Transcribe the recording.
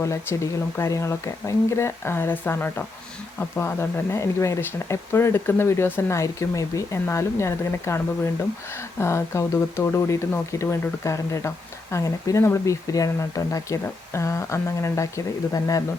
ചെടികളും കാര്യങ്ങളൊക്കെ ഭയങ്കര രസമാണ് കേട്ടോ. അപ്പോൾ അതുകൊണ്ട് തന്നെ എനിക്ക് ഭയങ്കര ഇഷ്ടമാണ്. എപ്പോഴും എടുക്കുന്ന വീഡിയോസ് തന്നെ ആയിരിക്കും മേ ബി, എന്നാലും ഞാനതിങ്ങനെ കാണുമ്പോൾ വീണ്ടും കൗതുകത്തോട് കൂടിയിട്ട് നോക്കിയിട്ട് വീണ്ടും എടുക്കാറുണ്ട് കേട്ടോ. അങ്ങനെ പിന്നെ നമ്മൾ ബീഫ് ബിരിയാണിയാണ് കേട്ടോ ഉണ്ടാക്കിയത്. അന്നങ്ങനെ ഉണ്ടാക്കിയത് ഇത് തന്നെ ആയിരുന്നു.